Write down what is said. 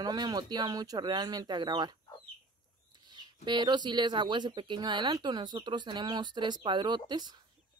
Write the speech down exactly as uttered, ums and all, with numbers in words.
No me motiva mucho realmente a grabar. Pero sí les hago ese pequeño adelanto. Nosotros tenemos tres padrotes.